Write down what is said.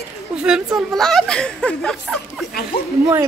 وفهمتوا ال plan. المهم.